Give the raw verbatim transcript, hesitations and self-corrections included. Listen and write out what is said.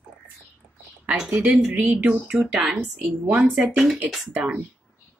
I didn't redo two times. In one setting, it's done.